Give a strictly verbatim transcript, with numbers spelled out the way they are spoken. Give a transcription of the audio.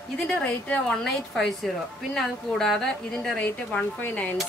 ഇതിന്റെ rate one eight five zero. പിന്നെ അത് കൂടാതെ ഇതിന്റെ rate one five nine.